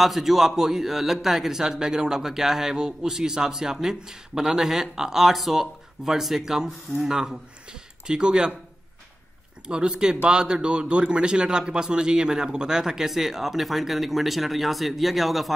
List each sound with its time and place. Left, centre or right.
0.0 s speech: centre
9.7 s speech: centre